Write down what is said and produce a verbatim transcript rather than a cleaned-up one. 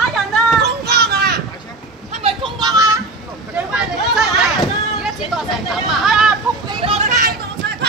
人啊！風光啊！係咪風光啊？而家折墮成咁啊！啊！仆你個街！